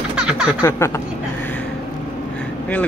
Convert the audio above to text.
Ini.